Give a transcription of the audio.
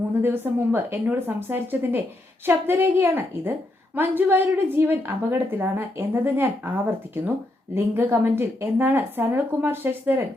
3 ദിവസം മുമ്പ് എന്നോട് സംസാരിച്ചതിന്റെ ശബ്ദരേഖയാണ് ഇത്. മഞ്ജു വാര്യരുടെ ജീവൻ അപകടത്തിലാണ് എന്നത് ഞാൻ ആവർത്തിക്കുന്നു. ലിങ്ക് കമന്റിൽ എന്നാണ് സനൽകുമാർ ശശിധരൻ.